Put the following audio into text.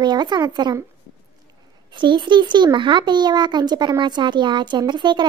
సంవత్సరం. శ్రీ శ్రీ శ్రీ మహాపెరియవ కంచి పరమాచార్య చంద్రశేఖర.